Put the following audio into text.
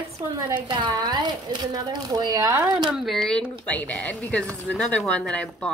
Next one that I got is another Hoya, and I'm very excited because this is another one that I bought.